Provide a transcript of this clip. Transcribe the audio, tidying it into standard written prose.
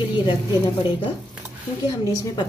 के लिए रख देना पड़ेगा क्योंकि हमने इसमें।